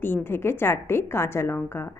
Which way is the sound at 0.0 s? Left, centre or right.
Left.